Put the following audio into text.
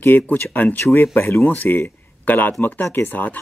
के कुछ अनछुए पहलुओं से कलात्मकता के साथ।